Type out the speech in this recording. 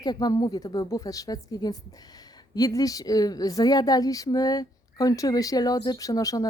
Jak Wam mówię, to był bufet szwedzki, więc zjadaliśmy, kończyły się lody, przenoszono.